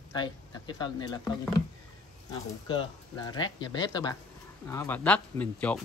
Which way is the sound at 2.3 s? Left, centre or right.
Centre.